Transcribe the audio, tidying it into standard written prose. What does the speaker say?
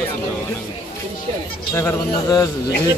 Zai faribon na ze, zodi.